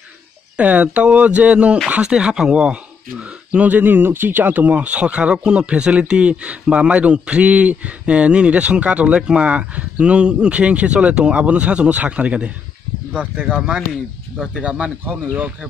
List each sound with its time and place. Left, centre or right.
0.6 s speech: right